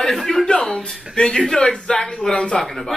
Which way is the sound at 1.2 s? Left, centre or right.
Left.